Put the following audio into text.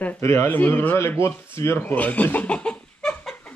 Реально, мы загружали год сверху.